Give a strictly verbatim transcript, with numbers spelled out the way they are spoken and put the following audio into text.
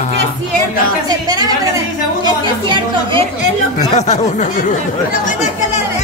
Es cierto, espérame, espérame. Es que es cierto, es, es lo que... Lo bueno es que le